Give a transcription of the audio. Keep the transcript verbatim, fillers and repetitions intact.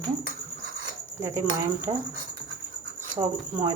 যাতে ময়ামটা সব ময়দা।